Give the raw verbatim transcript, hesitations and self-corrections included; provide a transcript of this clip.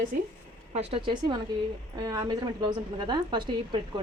వచ్చేసి ఫస్ట్ వచ్చేసి మనకి ఆ మెజర్మెంట్ బ్లౌజ్ ఉంటుంది కదా, ఫస్ట్ ఈ పెట్టుకోండి.